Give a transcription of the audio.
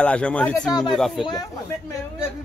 Lajan manje timoun yo k ap fèt la.